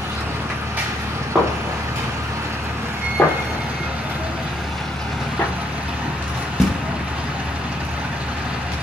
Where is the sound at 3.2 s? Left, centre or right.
Left.